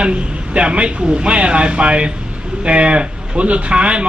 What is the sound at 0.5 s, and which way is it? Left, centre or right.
A man's voice, right.